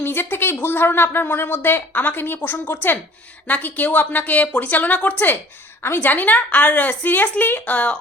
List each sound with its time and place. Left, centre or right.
0.0 s a woman's voice: left